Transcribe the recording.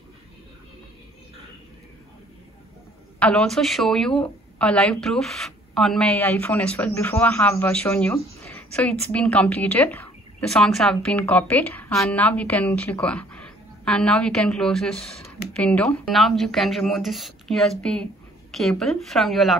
I'll also show you a live proof on my iPhone as well. Before I have shown you. So it's been completed. The songs have been copied, and now you can click on, and now you can close this window. Now you can remove this USB cable from your laptop.